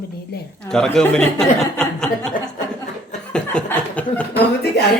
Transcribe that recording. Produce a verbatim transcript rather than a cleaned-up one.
അല്ലേ? കറക്ക് കമ്പനി. അമ്മച്ചിക്ക്.